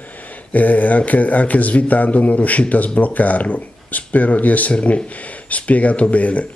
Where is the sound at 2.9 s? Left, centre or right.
Left.